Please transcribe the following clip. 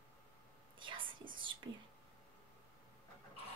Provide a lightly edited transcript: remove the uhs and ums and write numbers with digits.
Ich hasse dieses Spiel.